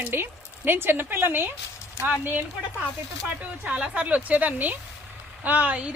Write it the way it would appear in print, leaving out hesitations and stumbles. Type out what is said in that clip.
అండి. నేను చిన్నపిల్లని, నేను కూడా తాతయ్యతో పాటు చాలాసార్లు వచ్చేదాన్ని. ఇది.